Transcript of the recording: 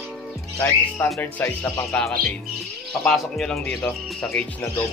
Kahit standard size na pang kakatail, papasok nyo lang dito sa cage na double.